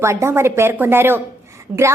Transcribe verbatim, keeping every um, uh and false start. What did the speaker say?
పడ్డామని పేర్కొన్నారు. గ్రామ.